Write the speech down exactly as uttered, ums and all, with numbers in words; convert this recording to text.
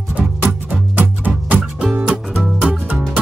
(no speech)